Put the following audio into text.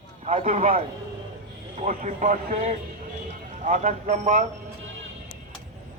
সাইদুল ভাই, পশ্চিম পাশে 28 নম্বর।